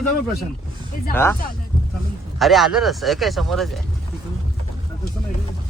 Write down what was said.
जाऊ प्रशांत. हा? अरे आलं रस काय समोरच आहे. तसं नाही रे.